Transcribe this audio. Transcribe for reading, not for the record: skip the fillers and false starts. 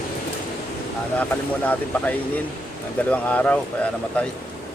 Nakakalimutan natin pakainin ng 2 araw kaya namatay.